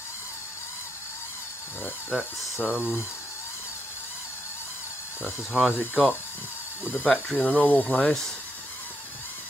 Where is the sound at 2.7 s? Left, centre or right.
Left.